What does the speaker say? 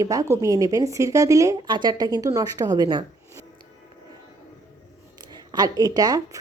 বা কমিয়ে নেবেন। সিরকা দিলে আচারটা কিন্তু নষ্ট হবে না। আর এটা